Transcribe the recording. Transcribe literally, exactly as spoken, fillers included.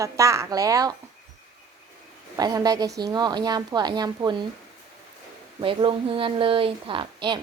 กากๆแล้ว ไปทางใดก็ขี้เงาะยามพวยามพล บ่อยากลงเฮือนเลยถ้าแอม